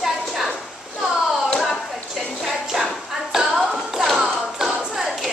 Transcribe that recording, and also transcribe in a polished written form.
恰恰，后 rock 前恰恰，啊走走走侧点。